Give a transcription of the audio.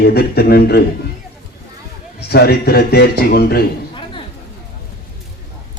எதிர்த்து நின்று சரித்திர தேர்ச்சி கொண்டு.